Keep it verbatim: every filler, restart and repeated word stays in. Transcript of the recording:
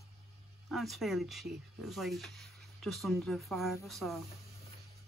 And it's fairly cheap. It was like just under five or so.